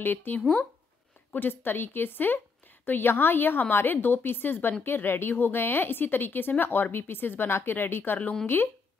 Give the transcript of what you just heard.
लेती हूँ कुछ इस तरीके से। तो यहाँ ये हमारे 2 पीसेस बन के रेडी हो गए हैं। इसी तरीके से मैं और भी पीसेस बना के रेडी कर लूँगी।